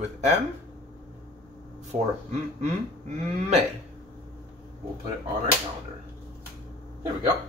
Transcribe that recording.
With M for May. We'll put it on our calendar. Here we go.